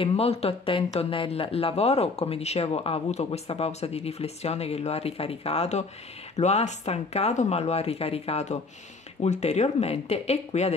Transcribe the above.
È molto attento nel lavoro, come dicevo, ha avuto questa pausa di riflessione che lo ha ricaricato, lo ha stancato ma lo ha ricaricato ulteriormente, e qui adesso.